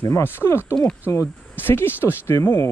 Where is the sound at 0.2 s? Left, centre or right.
Left.